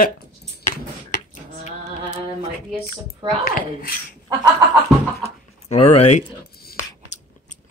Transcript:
Might be a surprise. All right.